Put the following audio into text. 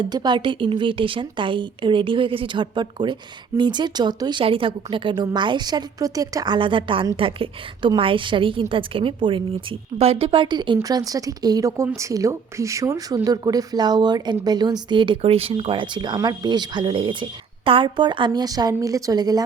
Birthday পার্টির invitation, তাই ready হয়ে গেছি ঝটপট করে। নিজের যতই শাড়ি থাকুক না কেন, মায়ের শাড়ির প্রতি একটা আলাদা টান থাকে, তো মায়ের শাড়ি কিন্তু আজকে আমি পরে নিয়েছি। বার্থডে পার্টির এন্ট্রান্সটা ঠিক এইরকম ছিল, ভীষণ সুন্দর করে flower and balloons দিয়ে ডেকোরেশন করা ছিল, আমার বেশ ভালো লেগেছে। তারপর আমি আর সায়ন মিলে চলে গেলাম।